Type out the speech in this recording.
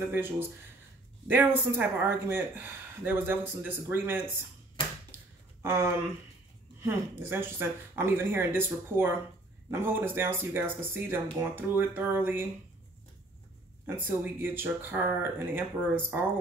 Individuals. There was some type of argument. There was definitely some disagreements. It's interesting. I'm even hearing disrapport. And I'm holding this down so you guys can see that I'm going through it thoroughly until we get your card. And the Emperor is all